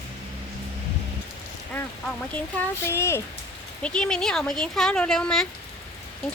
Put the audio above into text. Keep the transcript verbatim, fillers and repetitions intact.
อ้าวออกมากินข้าวสิ มิกกี้มินนี่ออกมากินข้าวเร็วๆมา